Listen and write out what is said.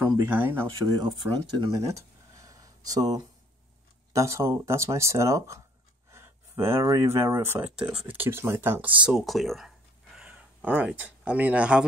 From behind. I'll show you up front in a minute. So that's my setup. Very, very effective. It keeps my tank so clear. All right, I mean, I haven't